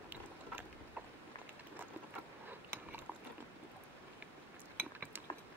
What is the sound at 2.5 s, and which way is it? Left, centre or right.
Biting, right.